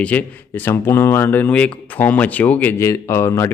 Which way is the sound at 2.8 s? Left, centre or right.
Left.